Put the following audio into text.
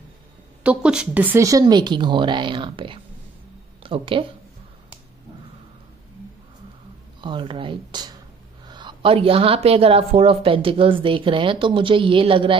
तो कुछ decision making हो रहा है यहाँ पे। Okay, all right. और यहाँ पे अगर आप four of pentacles देख रहे हैं तो मुझे ये लग रहा है।